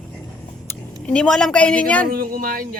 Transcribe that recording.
Hindi mo alam kainin yan. Hindi ka marunong kumain.